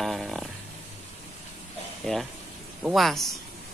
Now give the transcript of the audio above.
Ya, luas.